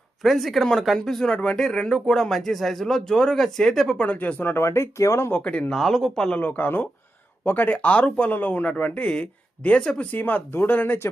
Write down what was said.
Friends, ఇక్కడ మనకు కనిపిస్తున్నటువంటి రెండు కూడా మంచి సైజులో జోరుగా సేద్యపు పనులు చేస్తున్నటువంటి కేవలం ఒకటి 4 పళ్ళలో కాను ఒకటి 6 పళ్ళలో ఉన్నటువంటి దేశపు సీమ దూడలనే.